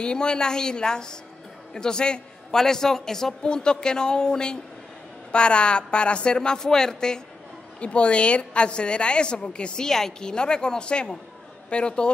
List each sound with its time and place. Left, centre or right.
0.0 s a woman's voice: centre